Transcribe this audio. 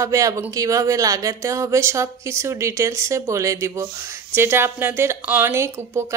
হবে এবং কিভাবে লাগাতে হবে সব কিছু ডিটেলসে বলে দিব, যেটা আপনাদের অনেক উপকার।